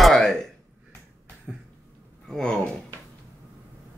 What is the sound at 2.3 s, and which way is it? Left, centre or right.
Speech, centre.